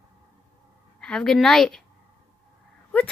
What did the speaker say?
Have a good night. What